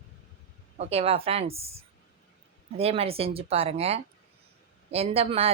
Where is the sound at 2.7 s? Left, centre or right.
Right.